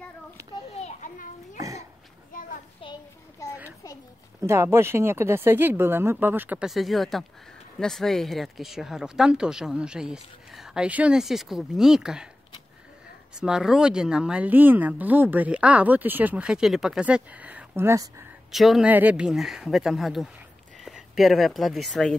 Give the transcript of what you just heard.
Скорее, она у меня взяла, что я не хотела не садить. Да, больше некуда садить было. Бабушка посадила там на своей грядке еще горох. Там тоже он уже есть. А еще у нас есть клубника, смородина, малина, блубери. А, вот еще ж мы хотели показать. У нас черная рябина в этом году. Первые плоды свои.